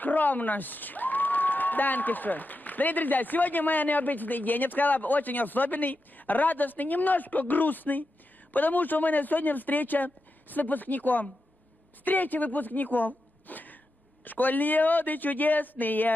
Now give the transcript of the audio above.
Скромность. Danke schön. Дорогие друзья, сегодня мой необычный день, я бы сказала, очень особенный, радостный, немножко грустный, потому что у меня сегодня встреча с выпускником. Встреча выпускников. Школьные годы чудесные.